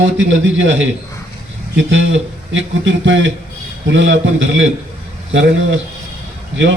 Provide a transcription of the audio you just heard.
नदी जी आहे तिथं 1 कोटी रुपये पुलाला आपण धरलेत, कारण जेव्हा.